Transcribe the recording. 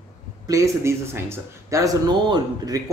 place these signs. There is no requirement.